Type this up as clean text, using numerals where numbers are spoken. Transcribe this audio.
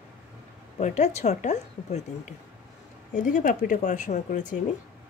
পরেরটা 6টা, উপরে 3টে। এদিকে পাপড়িটা করার সময় করেছি আমি।